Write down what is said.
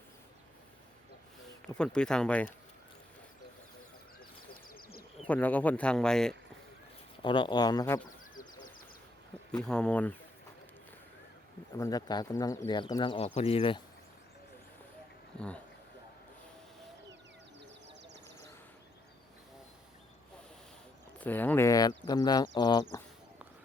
พ่นปุ๋ยทางใบ พ่นแล้วก็พ่นทางใบ เอาละอองนะครับ ปุ๋ยฮอร์โมน บรรยากาศกำลังแดดกำลังออกพอดีเลย แสงแดดกำลังออก